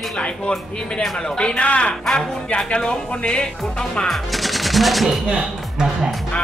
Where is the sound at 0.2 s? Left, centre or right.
Left.